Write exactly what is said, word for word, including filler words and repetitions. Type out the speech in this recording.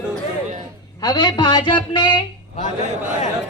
હવે ભાજપને.